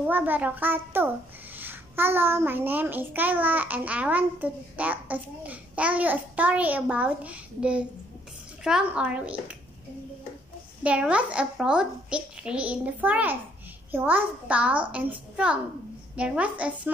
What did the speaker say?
Wabarakatuh. Hello, my name is Kayla and I want to tell you a story about the strong or weak. There was a proud big tree in the forest. He was tall and strong. There was a